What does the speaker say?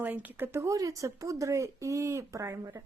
Маленькі категорії — це пудри і праймери.